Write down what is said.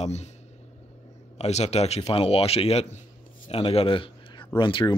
I just have to actually final wash it yet, and I got to run through